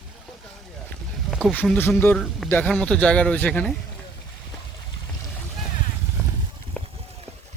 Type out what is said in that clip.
খুব সুন্দর সুন্দর দেখার মতো জায়গা রয়েছে এখানে।